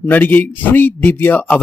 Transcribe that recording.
நடிகை ஸ்ரீ திவ்யா.